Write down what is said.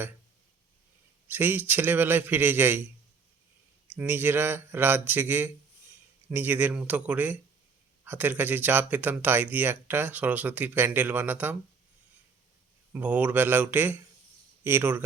সেই ছেলেবেলায় ফিরে যাই। নিজেরা রাত জেগে নিজেদের মতো করে হাতের কাছে যা পেতাম তাই দিয়ে একটা সরস্বতীর প্যান্ডেল বানাতাম। ভোরবেলা উঠে এর ওর।